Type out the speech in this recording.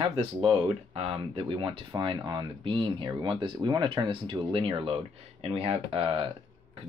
Have this load that we want to find on the beam here. We want to turn this into a linear load, and we have a